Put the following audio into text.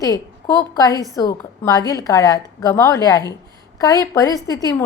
ते खूप काही सुख मागील काळात गमावले आहे. काही परिस्थितीमुळे.